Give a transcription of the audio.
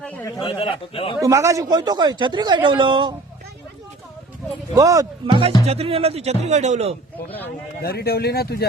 तू मागाशी कोयतो काय छत्री काय ठेवलं गो? मागाशी छत्री नेलं, ती छत्री काय ठेवलं? घरी ठेवली ना तुझ्या.